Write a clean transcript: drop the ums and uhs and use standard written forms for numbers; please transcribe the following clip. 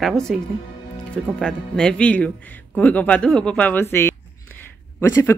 Pra vocês, né? Que foi comprada, né, filho? Foi comprado roupa pra você. Você foi.